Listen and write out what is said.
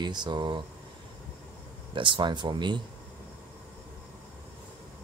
So that's fine for me.